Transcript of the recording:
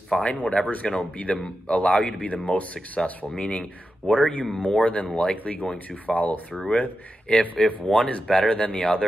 Find whatever's going to allow you to be the most successful, meaning what are you more than likely going to follow through with? If one is better than the other,